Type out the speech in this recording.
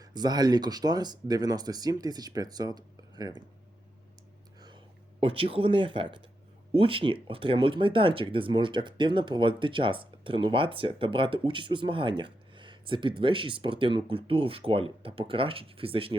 Загальний кошторис 97 500 гривень. Очікуваний ефект. Учні отримують майданчик, де зможуть активно проводити час, тренуватися та брати участь у змаганнях. Це підвищить спортивну культуру в школі та покращить фізичний.